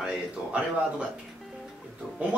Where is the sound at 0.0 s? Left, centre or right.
Centre.